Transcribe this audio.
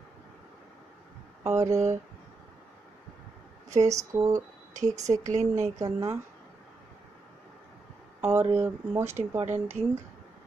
और फेस को ठीक से क्लीन नहीं करना और most important thing.